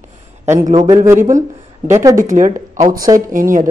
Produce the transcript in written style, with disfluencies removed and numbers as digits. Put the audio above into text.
And global variable, data declared outside any other.